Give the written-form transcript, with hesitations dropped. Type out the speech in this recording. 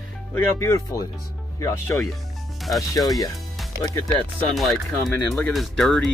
Look how beautiful it is. Here, I'll show you. I'll show you. Look at that sunlight coming in. Look at this dirty